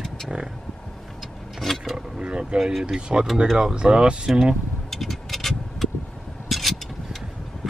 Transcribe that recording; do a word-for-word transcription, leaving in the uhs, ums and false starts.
É. Então aqui, ó, vou jogar ele aqui. Sobe um degrauzinho. Próximo.